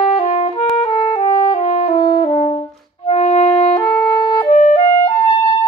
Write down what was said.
(no speech)